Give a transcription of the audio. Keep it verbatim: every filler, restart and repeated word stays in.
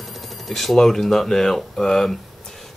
It's loading that now. Um,